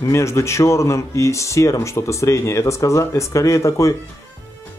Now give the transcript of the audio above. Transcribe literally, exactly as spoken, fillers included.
Между черным и серым что-то среднее. Это скорее такой